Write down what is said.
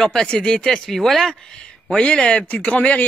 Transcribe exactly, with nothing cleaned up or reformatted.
Leur passer des tests, puis voilà. Vous voyez, la petite grand-mère.